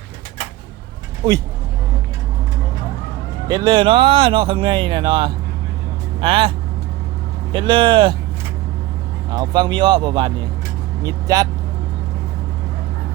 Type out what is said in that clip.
อุ้ย เฮ็ดเลยเนาะ เนาะ ข้างในน่ะเนาะ ฮะ เฮ็ดเลย เอาฟังมีอ้อบ่บาดนี้ มิดจัด